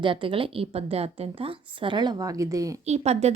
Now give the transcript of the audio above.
ವಿದ್ಯಾರ್ಥಿಗಳೇ, ಈ ಪದ್ಯ ಅತ್ಯಂತ ಸರಳವಾಗಿದೆ. ಈ ಪದ್ಯದ.